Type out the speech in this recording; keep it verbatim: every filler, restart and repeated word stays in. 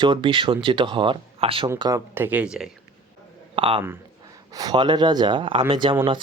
চর্বি সঞ্চিত হওয়ার আশঙ্কা থেকেই যায়। আম ফলের রাজা। আমে যেমন আছে।